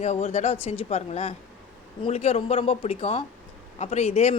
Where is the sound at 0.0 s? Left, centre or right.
Left.